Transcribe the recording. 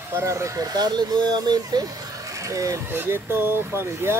Para recordarles nuevamente el proyecto familiar.